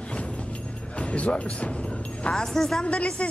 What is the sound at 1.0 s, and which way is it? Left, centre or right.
Speech, left.